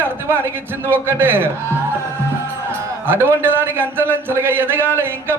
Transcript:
అర్తివానికి ఇచ్చింది ఒక్కటే. అటువంటి దానికి అంచెలంచెలుగా ఎదగాలి, ఇంకా.